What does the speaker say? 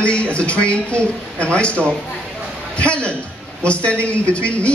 As the train pulled at my stop, Talent was standing in between me.